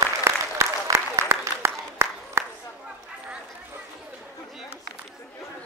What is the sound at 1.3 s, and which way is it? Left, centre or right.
Applause, right.